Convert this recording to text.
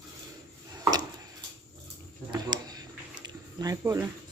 หลายโพดนะ.